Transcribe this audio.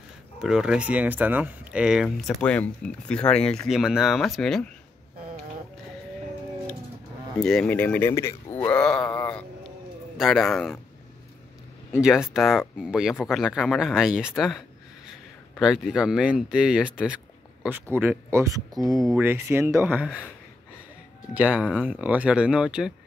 Pero recién está, ¿no? Se pueden fijar en el clima nada más, miren. Miren, miren, miren, miren. ¡Wow! ¡Tarán! Ya está. Voy a enfocar la cámara. Ahí está. Prácticamente ya está oscureciendo. Ya va a ser de noche.